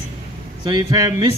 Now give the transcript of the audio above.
So if I have missed